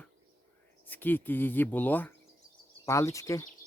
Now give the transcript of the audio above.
Скільки її було, палички.